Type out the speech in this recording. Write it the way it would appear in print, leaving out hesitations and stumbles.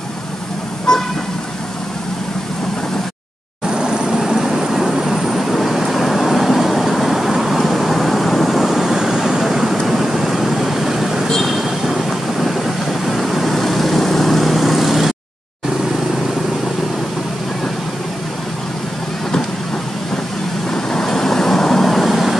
(no speech)